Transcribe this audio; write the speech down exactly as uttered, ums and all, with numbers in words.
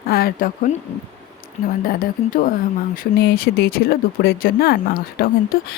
আর তখন আমার দাদা কিন্তু মাংস নিয়ে এসে দিয়েছিল দুপুরের জন্য, আর মাংসটাও কিন্তু।